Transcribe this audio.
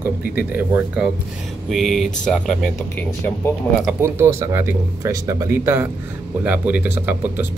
Completed a workout with Sacramento Kings. Yan po, mga kapuntos, ang ating fresh na balita mula po dito sa Kapuntos.